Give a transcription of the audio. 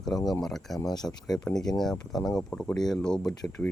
இருக்கிறவங்க மறக்காமல் சப்ஸ்கிரைப் பண்ணிக்கோங்க. அப்போ தான் நாங்கள் போடக்கூடிய லோ பட்ஜெட்.